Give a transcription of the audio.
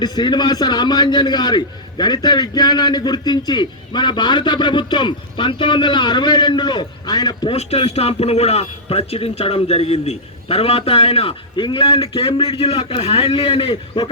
శ్రీనివాస రామానుజన్ గారి గణిత విజ్ఞానాన్ని గుర్తించి మన భారత ప్రభుత్వం 1962లో ఆయన పోస్టల్ స్టాంపును కూడా ప్రచురించడం జరిగింది. తర్వాత ఆయన ఇంగ్లాండ్ కేంబ్రిడ్జ్లో అక్కడ హ్యాండ్లీ అని ఒక